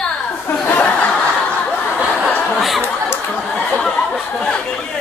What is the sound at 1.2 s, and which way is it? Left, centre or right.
Snicker, centre.